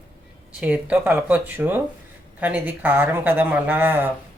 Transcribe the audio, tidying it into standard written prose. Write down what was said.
చేతితో కలపచ్చు, కానీ ఇది కారం కదా, మళ్ళా.